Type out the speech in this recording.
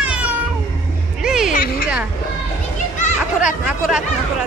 Эй, нельзя. Аккуратно, аккуратно, аккуратно.